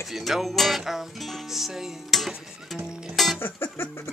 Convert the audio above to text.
If you know what I'm saying, yeah.